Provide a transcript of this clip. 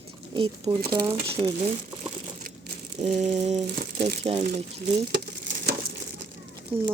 Evet, burada şöyle tekerlekli. Bunlar.